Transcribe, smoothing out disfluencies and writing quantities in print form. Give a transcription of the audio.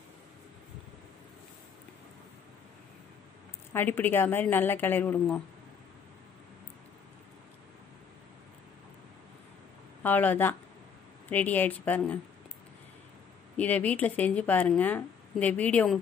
அடி பிடிக்காத மாதிரி நல்லா கிளறி விடுங்க. அவ்வளோதான், ரெடி ஆயிடுச்சு பாருங்கள். இதை வீட்டில் செஞ்சு பாருங்கள். இந்த வீடியோ உங்களுக்கு